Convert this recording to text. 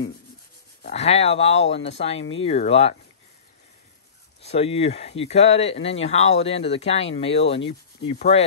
have all in the same year. Like, so you cut it and then you haul it into the cane mill and you press.